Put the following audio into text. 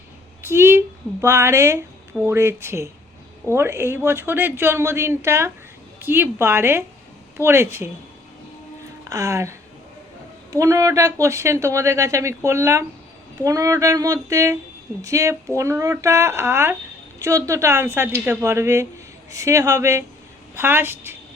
কি বারে পড়েছে, ওর এই বছরের জন্মদিনটা কি বারে পড়েছে। আর 15টা কোশ্চেন তোমাদের কাছে আমি করলাম। 15টার মধ্যে যে 15টা আর 14টা আনসার দিতে পারবে সে হবে ফার্স্ট।